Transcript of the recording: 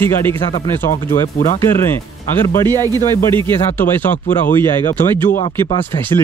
गाड़ी के साथ अपने शौक जो है पूरा कर रहे हैं। अगर बड़ी आएगी तो भाई बड़ी के साथ तो भाई शौक पूरा हो ही जाएगा। तो भाई जो आपके पास फैसिलिटी।